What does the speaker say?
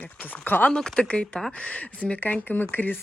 Як то ганок такий, та, з м'якенькими кріслами.